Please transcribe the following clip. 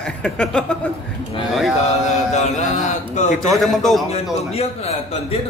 Thịt chó chấm mắm tôm. Nhân công nhiếc là tuần tiết.